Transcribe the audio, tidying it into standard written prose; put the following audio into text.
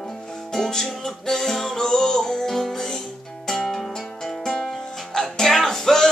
Won't you look down over me? I got a